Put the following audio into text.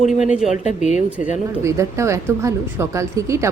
পরিমাণে জলটা বেড়েওছে জানো তো। ওয়েদারটাও এত ভালো, সকাল থেকেই।